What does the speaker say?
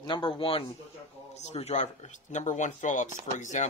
Number 1 screwdriver, number 1 Phillips, for example.